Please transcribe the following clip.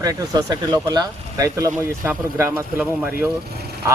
cooperative society లోపల రైతులము, ఇస్నాపూర్ గ్రామస్తులము మరియు